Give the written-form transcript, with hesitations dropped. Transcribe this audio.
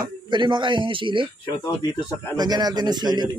Pwede makain ng sili? Shout out dito sa ano. Lagyan natin ng sili.